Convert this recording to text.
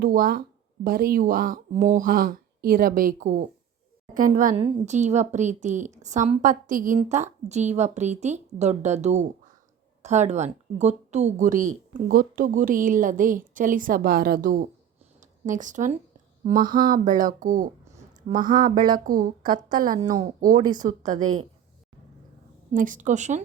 ಓದುವ, ಬರೆಯುವ ಮೋಹ ಇರಬೇಕು. ಸೆಕೆಂಡ್ ಒನ್, ಜೀವ ಪ್ರೀತಿ. ಸಂಪತ್ತಿಗಿಂತ ಜೀವ ಪ್ರೀತಿ ದೊಡ್ಡದು. ಥರ್ಡ್ ಒನ್, ಗೊತ್ತು ಗುರಿ. ಗೊತ್ತು ಗುರಿ ಇಲ್ಲದೆ ಚಲಿಸಬಾರದು. Next one, ಮಹಾಬೆಳಕು. ಮಹಾಬೆಳಕು ಕತ್ತಲನ್ನು ಓಡಿಸುತ್ತದೆ. Next question.